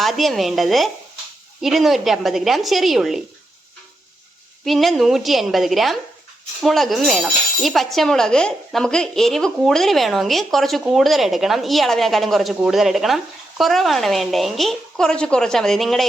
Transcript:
ആദ്യം വേണ്ടത് 250 ഗ്രാം ചെറിയുള്ളി, പിന്നെ 180 ഗ്രാം മുളകും വേണം. ഈ പച്ചമുളക് നമുക്ക് എരിവ് കൂടുതൽ വേണമെങ്കിൽ കുറച്ച് കൂടുതൽ എടുക്കണം, ഈ അളവിനേക്കാളും കുറച്ച് കൂടുതൽ എടുക്കണം. കുറവാണ് വേണ്ടതെങ്കിൽ കുറച്ച് കുറച്ചാൽ മതി. നിങ്ങളുടെ